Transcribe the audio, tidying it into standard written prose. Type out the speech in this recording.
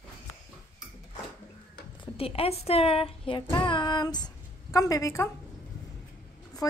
For the Esther, here comes. Come, baby, come. For